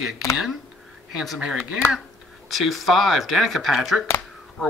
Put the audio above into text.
Again, Handsome Harry Gant. To 5, Danica Patrick. Or